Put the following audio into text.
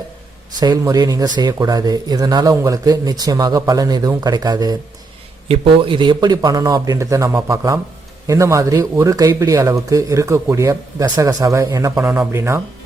செயல்முறையை நீங்கள் செய்யக்கூடாது. இதனால் உங்களுக்கு நிச்சயமாக பலன் எதுவும் கிடைக்காது. இப்போது இது எப்படி பண்ணணும் அப்படின்றத நம்ம பார்க்கலாம். இந்த மாதிரி ஒரு கைப்பிடி அளவுக்கு இருக்கக்கூடிய கசகசாவை என்ன பண்ணணும் அப்படின்னா,